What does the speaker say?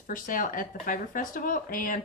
For sale at the Fiber Festival, and